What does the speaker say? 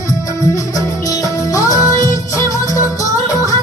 ও ইচ্ছে মতো করবো।